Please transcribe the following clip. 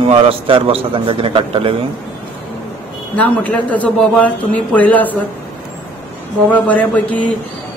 रस्त्यार बसता तांकां कितें काडटले बी? ना म्हटल्यार ताचो बोबाळ तुमी पळयला आसत, बोबाळ बऱ्या पैकी.